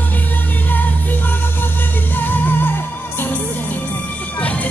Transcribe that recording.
Mille universi, ma una parte di te sarà sempre.